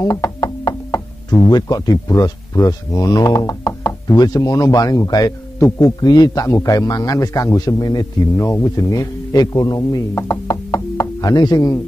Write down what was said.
Duit kok dibros-bros ngono. Duit semono mbane nggo gawe tuku ki tak nggo gawe mangan wis kanggo semene dina, kuwi jenenge ekonomi. Ning sing.